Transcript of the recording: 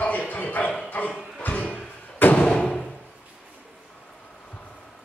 Come here, come here, come here, come here, come here.